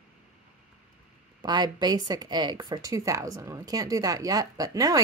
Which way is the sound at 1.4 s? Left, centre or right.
Centre.